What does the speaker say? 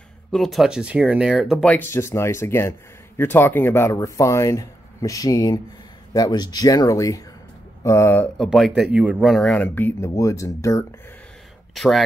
Little touches here and there. The bike's just nice. Again, you're talking about a refined machine that was generally a bike that you would run around and beat in the woods and dirt track.